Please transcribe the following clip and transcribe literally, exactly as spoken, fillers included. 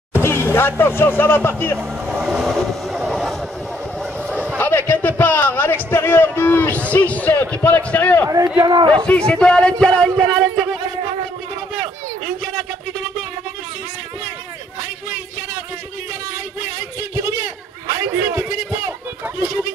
Attention, ça va partir. Avec un départ à l'extérieur du six qui prend l'extérieur. Le six est de Indiana, Indiana à l'intérieur, qui a pris de longueur. Indiana qui a pris de longueur devant le six, Aigoué, Aigoué, Indiana, toujours Indiana, Aigoué, Aigoué qui revient. Aigoué qui fait des points. Toujours.